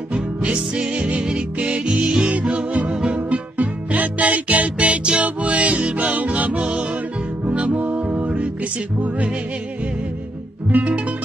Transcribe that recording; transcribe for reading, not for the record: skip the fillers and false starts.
De ser querido, tratar que al pecho vuelva un amor que se fue.